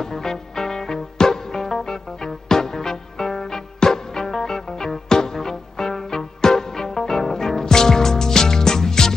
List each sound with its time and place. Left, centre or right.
0.0 s music: centre